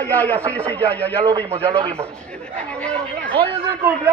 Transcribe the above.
Ya, sí, ya lo vimos, ya lo vimos. Hoy es el cumpleaños.